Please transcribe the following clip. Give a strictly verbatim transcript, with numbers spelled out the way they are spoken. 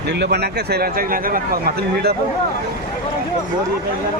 నీళ్ళు పడినాక సైలెన్స్ మొత్తం నీళ్ళు. బోర్.